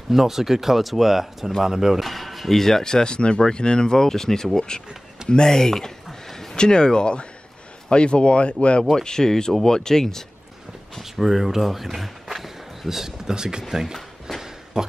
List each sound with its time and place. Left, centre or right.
0.1 s speech: centre
2.0 s speech: centre
6.2 s a sound: centre
6.5 s speech: left
8.9 s speech: centre
11.0 s speech: centre
14.4 s a sound: centre